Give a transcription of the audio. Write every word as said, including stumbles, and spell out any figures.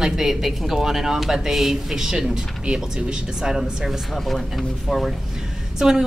Like they, they can go on and on, but they, they shouldn't be able to. We should decide on the service level and, and move forward. So when we